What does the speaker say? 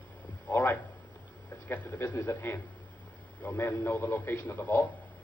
All right. Let's get to the business at hand. Your men know the location of the vault?